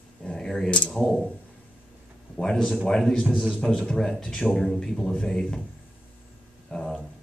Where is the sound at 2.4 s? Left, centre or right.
Centre.